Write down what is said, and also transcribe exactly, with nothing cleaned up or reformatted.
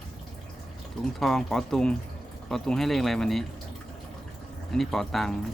ถุงทองเป๋าตุงเป๋าตุงให้เลขอะไรวันนี้ อันนี้เป๋าตัง